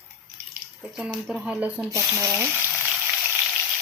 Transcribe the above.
त्याच्यानंतर हा लसूण टाकणार आहे.